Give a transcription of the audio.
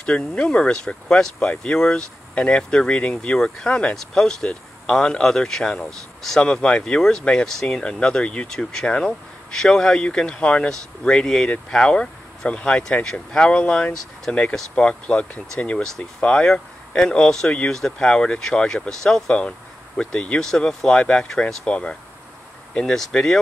After numerous requests by viewers and after reading viewer comments posted on other channels. Some of my viewers may have seen another YouTube channel show how you can harness radiated power from high-tension power lines to make a spark plug continuously fire and also use the power to charge up a cell phone with the use of a flyback transformer. In this video,